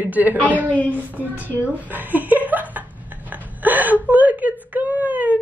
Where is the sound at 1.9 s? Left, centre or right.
Right.